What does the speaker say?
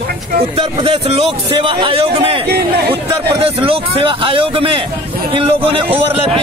उत्तर प्रदेश लोक सेवा आयोग में, उत्तर प्रदेश लोक सेवा आयोग में इन लोगों ने ओवरलैपिंग।